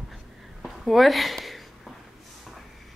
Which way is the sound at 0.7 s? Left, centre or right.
Centre.